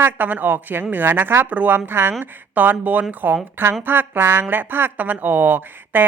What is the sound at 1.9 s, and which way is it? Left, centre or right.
Speech, right.